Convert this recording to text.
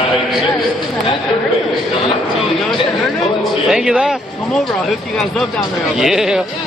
Thank you, da. Come over, I'll hook you guys up down there. Yeah.